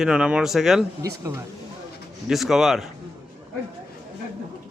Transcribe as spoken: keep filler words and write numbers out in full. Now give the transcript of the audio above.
না motorcycle? Discover. Discover.